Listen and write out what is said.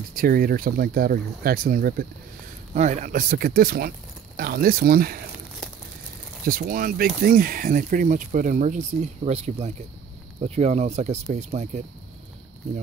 Deteriorate or something like that, or you accidentally rip it. All right, let's look at this one. On this one, just one big thing, and they pretty much put an emergency rescue blanket, which we all know it's like a space blanket.